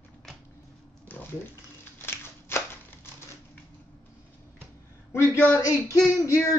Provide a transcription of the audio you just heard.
We've got a Game Gear